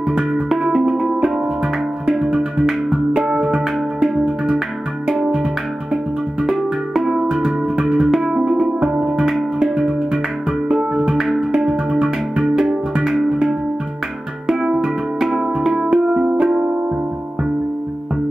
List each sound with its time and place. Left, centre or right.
0.1 s music: centre
2.1 s music: centre
5.2 s music: centre
11.5 s music: centre
11.9 s music: centre
14.5 s music: centre
15.9 s music: centre